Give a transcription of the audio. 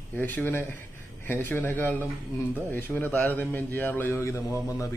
യേശുവിനെക്കാളിലും എന്താ യേശുവിനെ താരതമ്യം ചെയ്യാനുള്ള യോഗ്യത മുഹമ്മദ് നബി.